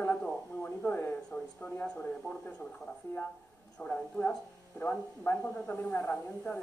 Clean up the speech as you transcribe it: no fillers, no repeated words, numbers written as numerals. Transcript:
Relato muy bonito sobre historia, sobre deporte, sobre geografía, sobre aventuras, pero va a encontrar también una herramienta de